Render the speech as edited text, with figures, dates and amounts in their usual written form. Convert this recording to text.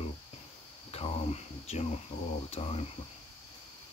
Calm and gentle all the time.